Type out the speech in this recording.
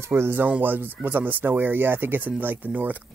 That's where the zone was on the snow area. I think it's in like the north.